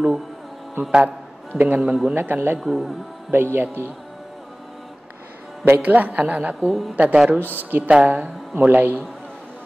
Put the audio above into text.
Dengan menggunakan lagu Bayati. Baiklah anak-anakku, tadarus kita mulai.